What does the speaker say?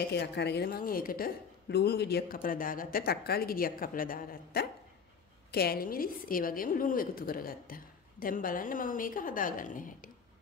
එකක් අරගෙන මම ඒකට ලූණු ගෙඩියක් කපලා දාගත්තා, තක්කාලි ගෙඩියක් කපලා දාගත්තා, කෑලි මිරිස්, ඒ වගේම ලුණු එකතු කරගත්තා. දැන් බලන්න මම මේක හදාගන්න හැටි.